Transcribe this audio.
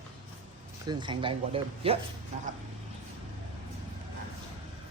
ซึ่งแข็งแรงกว่าเดิมเยอะนะครับ